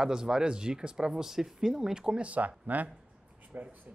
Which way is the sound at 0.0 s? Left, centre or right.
Centre.